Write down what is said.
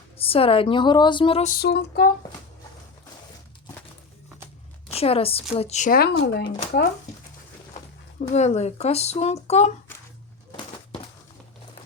Середнього розміру сумка. Через плече маленька, велика сумка.